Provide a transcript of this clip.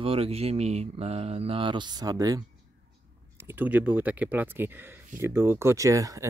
Worek ziemi na rozsady. I tu, gdzie były takie placki, gdzie były kocie